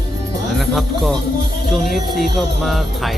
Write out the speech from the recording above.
นะครับ ก็ช่วงนี้ FC ก็มาถ่าย